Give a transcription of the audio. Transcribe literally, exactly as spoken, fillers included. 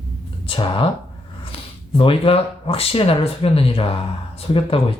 자, 너희가 확실히 나를 속였느니라. 속였다고.